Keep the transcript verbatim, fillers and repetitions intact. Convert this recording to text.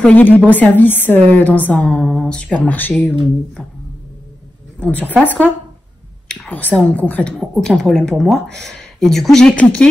Employé de libre-service dans un supermarché ou enfin, grande surface, quoi. Alors ça, ont concrètement aucun problème pour moi. Et du coup, j'ai cliqué.